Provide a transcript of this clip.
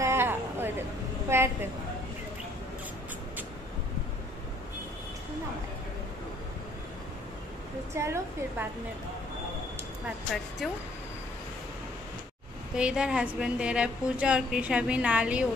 और पैर देखो। तो चलो फिर बाद में बात करती हूँ। तो इधर हस्बैंड दे रहा है पूजा और कृषा भी नहा ली।